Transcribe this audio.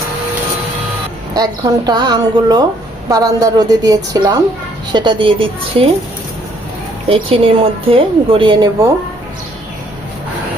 1 ঘন্টা আমগুলো বারান্দার রোদে দিয়েছিলাম, সেটা দিয়ে দিচ্ছি। এই চিনির মধ্যে গড়িয়ে নেব।